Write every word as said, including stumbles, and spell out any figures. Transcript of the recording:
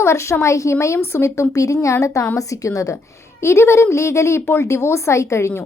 വർഷമായി ഹിമയും സുമിത്തും പിരിഞ്ഞാണ് താമസിക്കുന്നത്. ഇരുവരും ലീഗലി ഇപ്പോൾ ഡിവോഴ്സായി കഴിഞ്ഞു.